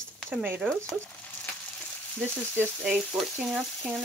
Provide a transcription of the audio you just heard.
Tomatoes. This is just a 14-ounce can.